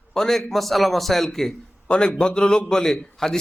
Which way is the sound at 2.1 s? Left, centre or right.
Centre.